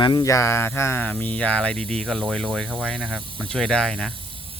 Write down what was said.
นั้นยาถ้ามียาอะไรดีๆ ก็โรยๆเข้าไว้นะครับ มันช่วยได้นะ